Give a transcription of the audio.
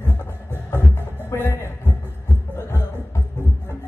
เป็นอะไรเนี่ย